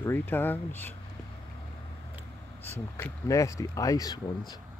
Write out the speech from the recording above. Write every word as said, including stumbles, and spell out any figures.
Three times. Some nasty ice ones.